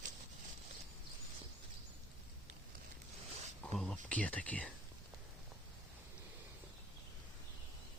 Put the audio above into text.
Колобки такі.